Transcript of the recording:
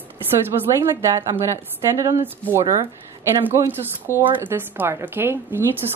So it was laying like that. I'm gonna stand it on its border and I'm going to score this part, okay? You need to